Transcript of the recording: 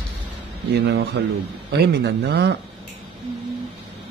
Yun mga kalug. Ay, minana.